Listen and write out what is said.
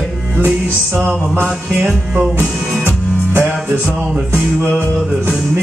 Lately, some of my kinfolk have disowned a few others than me.